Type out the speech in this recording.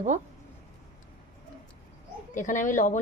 এখানে আমি লবণ।